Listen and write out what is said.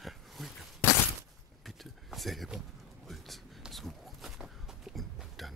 Bitte selber Holz suchen und dann.